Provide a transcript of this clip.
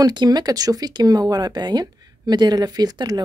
كما كتشوفي كما هو راه باين، ما دايرة لا فلتر لا.